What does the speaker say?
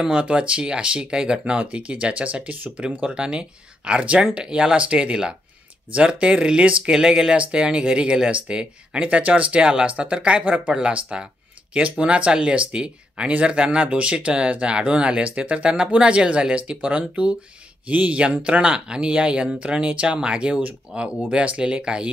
महत्त्वाची अशी काही घटना होती की ज्याच्यासाठी सुप्रीम कोर्टाने अर्जंट याला स्टे दिला. जर ते रिलीज केले गेले असते आणि घरी गेले असते आणि त्याच्यावर स्टे आला असता तर काय फरक पडला असता? केस पुन्हा चालली असती आणि जर त्यांना दोषी आढळून आले असते तर त्यांना पुन्हा जेल झाली असती. परंतु ही यंत्रणा आणि या यंत्रणेच्या मागे उभे असलेले काही